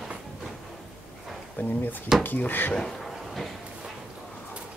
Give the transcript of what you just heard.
По-немецки кирше.